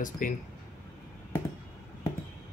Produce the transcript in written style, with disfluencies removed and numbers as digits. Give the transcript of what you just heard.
Dustbin.